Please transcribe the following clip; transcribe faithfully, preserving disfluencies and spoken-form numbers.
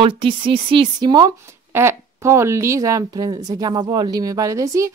Moltissimo è Polly, sempre si chiama Polly, mi pare di sì.